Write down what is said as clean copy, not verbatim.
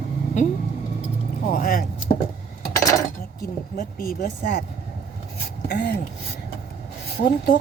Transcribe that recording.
ข้ออ้าง หากินเบิดปีเบิดชาติ อ้าง ฝนตก